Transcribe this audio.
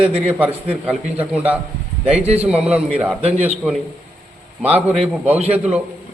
తిరిగే పరిస్థితిని కల్పించకుండా దయచేసి మమ్మల్ని మీరు అర్థం చేసుకొని మాకు రేపు భవిష్యత్తులో.